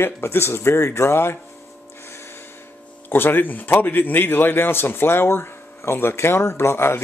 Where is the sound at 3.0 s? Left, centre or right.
Left.